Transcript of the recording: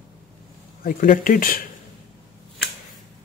I connected.